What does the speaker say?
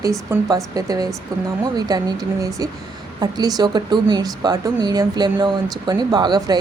Tea spoon పసుపు అయితే వేసుకుందాము. వీటన్నిటిని వేసి అట్లీస్ట్ ఒక 2 మినిట్స్ పాటు మీడియం ఫ్లేమ్లో ఉంచుకొని బాగా ఫ్రై.